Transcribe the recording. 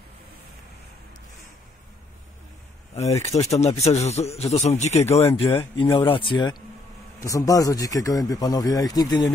Ktoś tam napisał, że to są dzikie gołębie i miał rację. To są bardzo dzikie gołębie, panowie. Ja ich nigdy nie